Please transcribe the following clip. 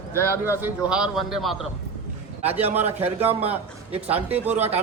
જય આદિવાસી, જોહાર, વંદે માતરમ. આજે અમારા ખેરગામમાં એક શાંતિપૂર્વક.